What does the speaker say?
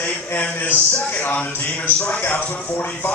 And is second on the team in strikeouts with 45.